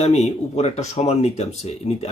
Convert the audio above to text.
আমি উপর একটা সমান নিতাম, সে নিতে।